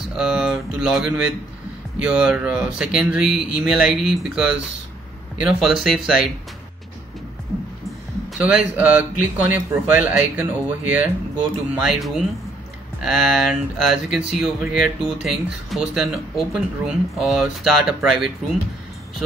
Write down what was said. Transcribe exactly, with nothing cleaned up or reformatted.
Uh, to log in with your uh, secondary email I D, because you know, for the safe side. So guys, uh, click on your profile icon over here, go to my room, and as you can see over here, two things: host an open room or start a private room. So